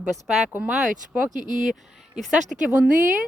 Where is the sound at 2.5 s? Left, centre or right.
Centre.